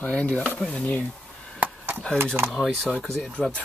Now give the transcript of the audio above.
I ended up putting a new hose on the high side because it had rubbed